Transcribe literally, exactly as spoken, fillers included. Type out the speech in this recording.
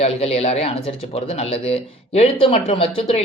எல்லாரையும் அனுசரித்து போகிறது நல்லது. எழுத்து மற்றும் அச்சுத்துறை.